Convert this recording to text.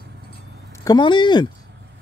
Come on in.